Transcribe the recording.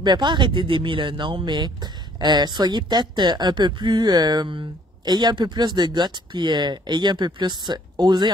Ben, pas arrêtez d'aimer le non, mais soyez peut-être un peu plus, ayez un peu plus de guts, puis ayez un peu plus, osez.